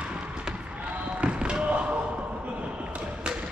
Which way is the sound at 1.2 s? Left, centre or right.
Right.